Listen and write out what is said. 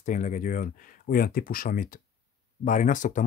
Tényleg egy olyan típus, amit bár én azt szoktam